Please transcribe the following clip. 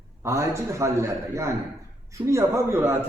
Acil hallerde, yani şunu yapamıyor.